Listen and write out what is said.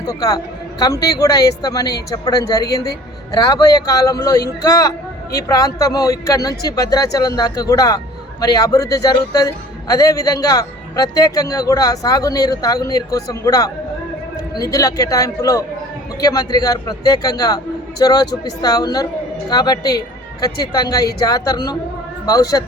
ఒక కమిటీ కూడా వేస్తామని చెప్పడం జరిగింది. రాబోయే కాలంలో ఇంకా ఈ ప్రాంతము ఇక్కడ నుంచి భద్రాచలం దాకా కూడా మరి అభివృద్ధి జరుగుతుంది. అదేవిధంగా ప్రత్యేకంగా కూడా సాగునీరు, తాగునీరు కోసం కూడా నిధుల కేటాయింపులో ముఖ్యమంత్రి గారు ప్రత్యేకంగా చొరవ చూపిస్తూ ఉన్నారు. కాబట్టి ఖచ్చితంగా ఈ జాతరను భవిష్యత్.